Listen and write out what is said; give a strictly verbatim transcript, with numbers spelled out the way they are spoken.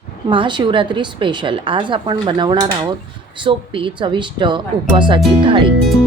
Mahashivratri special आज आपण बनवणार आहोत सोपी चविष्ट उपवासाची थाळी.